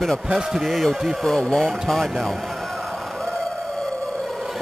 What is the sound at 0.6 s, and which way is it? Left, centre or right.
Speech, centre.